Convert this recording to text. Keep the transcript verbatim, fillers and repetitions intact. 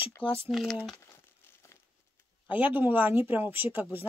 Классные. А я думала, они прям вообще как бы, знаете,